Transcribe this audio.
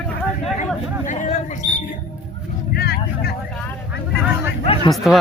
Mustafa.